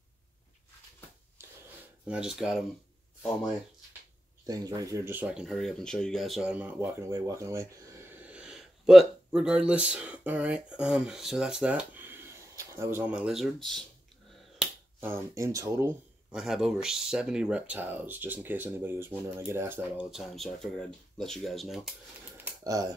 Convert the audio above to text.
And I just got them, all my things right here, just so I can hurry up and show you guys so I'm not walking away. But regardless, all right, so that's that. That was all my lizards. In total, I have over 70 reptiles, just in case anybody was wondering. I get asked that all the time, so I figured I'd let you guys know.